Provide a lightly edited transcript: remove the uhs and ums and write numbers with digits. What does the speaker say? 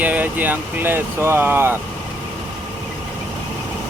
આવ્યા છીએ અંકલેશ્વર.